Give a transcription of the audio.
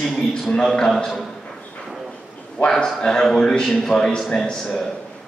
It will not come true. What? A revolution, for instance.